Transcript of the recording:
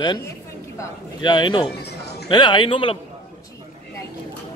Then ये film की बात। या I know, नहीं, I know मतलब।